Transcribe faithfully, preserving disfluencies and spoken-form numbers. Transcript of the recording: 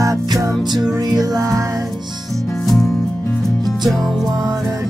I've come to realize you don't wanna.